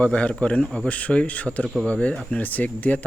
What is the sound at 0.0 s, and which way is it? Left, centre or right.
Speech, left.